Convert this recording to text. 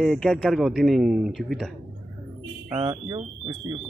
¿Qué cargo tiene en Chucuita? Yo estoy.